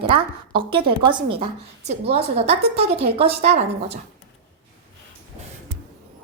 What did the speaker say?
얘들아? 얻게 될 것입니다. 즉 무엇을 더 따뜻하게 될 것이다 라는 거죠.